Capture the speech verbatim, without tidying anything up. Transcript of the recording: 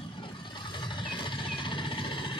(no speech)